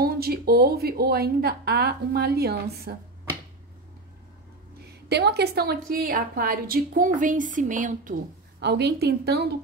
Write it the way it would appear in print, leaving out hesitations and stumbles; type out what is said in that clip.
Onde houve ou ainda há uma aliança. Tem uma questão aqui, Aquário, de convencimento. Alguém tentando